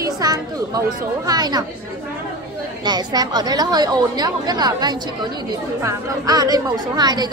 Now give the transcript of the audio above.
Đi sang thử màu số 2 nào. Để xem, ở đây nó hơi ồn nhá, không biết là các anh chị có nhìn thấy Thùy Hoàng không? À đây màu số 2 đây.